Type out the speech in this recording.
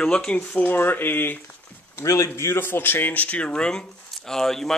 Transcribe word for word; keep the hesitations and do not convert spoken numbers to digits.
You're looking for a really beautiful change to your room, uh, you might.